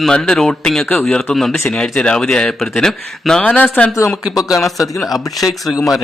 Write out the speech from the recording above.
നല്ലൊരു വോട്ടിംഗ് ഒക്കെ ഉയർത്തുന്നുണ്ട് ശനിയാഴ്ച രാവിലെ ആയപ്പോഴത്തേനും. നാലാം സ്ഥാനത്ത് നമുക്കിപ്പോൾ കാണാൻ സാധിക്കുന്ന അഭിഷേക് ശ്രീകുമാർ.